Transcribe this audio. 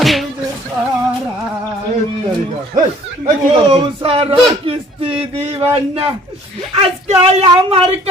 বউ সারা কিস্তি দিবান না আজকে আমার।